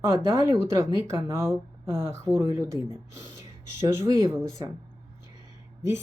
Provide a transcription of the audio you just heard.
А далі у травний канал хворої людини. Що ж виявилося?